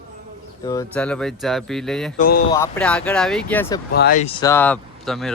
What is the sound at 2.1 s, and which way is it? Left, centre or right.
Speech, left.